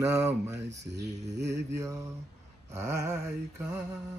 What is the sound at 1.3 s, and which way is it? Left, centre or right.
Mantra, right.